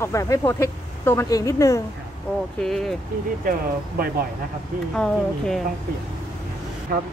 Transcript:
ออกแบบให้ protect ตัวมันเองนิดนึง โอเค ที่เจอบ่อยๆนะครับที่ โอเค ต้องเปลี่ยน ครับ